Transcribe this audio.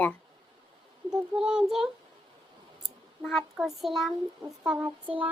দুপুরে যে ভাত করছিলাম, উস্তা ভাজছিলাম।